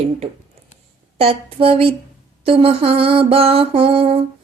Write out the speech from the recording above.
8. ತತ್ವವಿತ್ತು ಮಹಾಬಾಹೋ.